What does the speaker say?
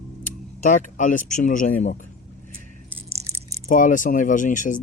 Tak, ale z przymrużeniem oka. Po ale są najważniejsze.